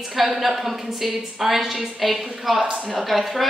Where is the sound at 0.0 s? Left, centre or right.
Centre.